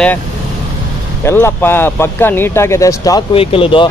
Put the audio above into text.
ಎಲ್ಲ ಪಕ್ಕ ನೀಟಾಗಿದೆ, stock vehicle ಇದು.